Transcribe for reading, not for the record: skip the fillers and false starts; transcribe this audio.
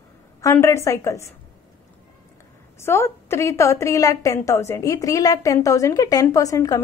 100 cycles. So 3,10,000. ಈ 3,10,000ಗೆ 10%.